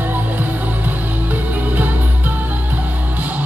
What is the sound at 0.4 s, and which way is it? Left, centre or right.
Music, right.